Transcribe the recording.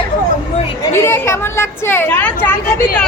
কিরে, কেমন লাগছে? যারা চা খাবি।